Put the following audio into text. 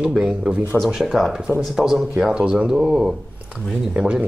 Bem, eu vim fazer um check-up. Eu falei, mas você está usando o quê? Ah, tô usando Hemogenin. Hemogenin.